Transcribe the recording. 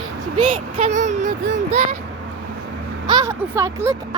Ve kanalın adını da Ah Ufaklık.